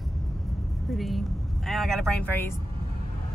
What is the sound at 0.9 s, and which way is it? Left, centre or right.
Speech, centre.